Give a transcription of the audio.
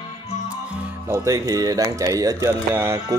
Đầu tiên thì đang chạy ở trên.